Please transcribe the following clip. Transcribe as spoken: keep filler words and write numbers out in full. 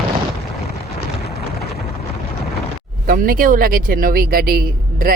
તમને કેવું લાગે છે નવી ગાડી? ડ્રાઈવ?